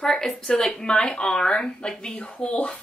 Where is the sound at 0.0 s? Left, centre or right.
Centre.